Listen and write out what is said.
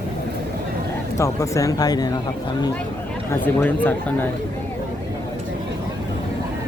ตอบกับแสงไฟเนี่ยนะครับทางนี้ อาจจะบ่เห็นสัตว์ปานใด